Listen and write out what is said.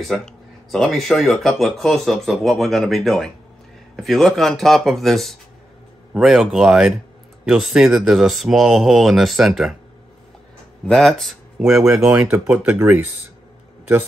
So let me show you a couple of close-ups of what we're going to be doing. If you look on top of this Railglide, you'll see that there's a small hole in the center. That's where we're going to put the grease, just